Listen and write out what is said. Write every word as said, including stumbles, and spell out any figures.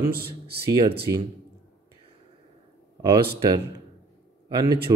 Sea urchin, oyster, अन्य।